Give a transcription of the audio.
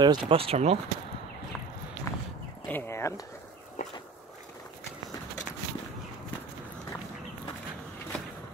There's the bus terminal. And